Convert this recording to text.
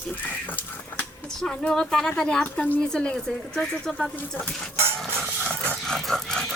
শানু আবার তাড়াতাড়ি হাত কান নিয়ে চলে গেছে। চল চল চল, তাড়াতাড়ি চল।